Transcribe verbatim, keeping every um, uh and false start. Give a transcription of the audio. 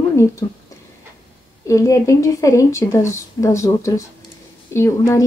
Bonito. Ele é bem diferente das, das outras. E o nariz.